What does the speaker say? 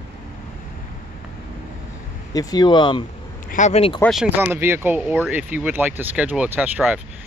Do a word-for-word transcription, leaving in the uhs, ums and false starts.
If you um, have any questions on the vehicle, or if you would like to schedule a test drive,